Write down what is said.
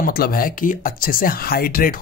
मतलब है कि अच्छे से हाइड्रेट।